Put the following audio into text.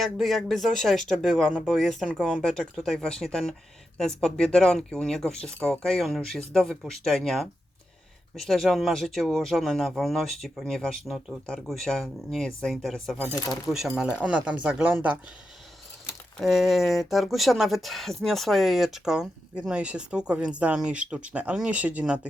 Jakby Zosia jeszcze była, no bo jest ten gołąbeczek tutaj właśnie ten spod Biedronki, u niego wszystko ok, on już jest do wypuszczenia. Myślę, że on ma życie ułożone na wolności, ponieważ no tu Targusia nie jest zainteresowany Targusią, ale ona tam zagląda. Targusia nawet zniosła jajeczko. Jedno jej się stłukło, więc dałam jej sztuczne, ale nie siedzi na tych.